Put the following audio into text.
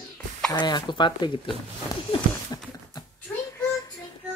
Hai, aku Fatih gitu.